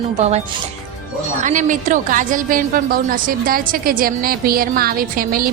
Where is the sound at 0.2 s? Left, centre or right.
Right.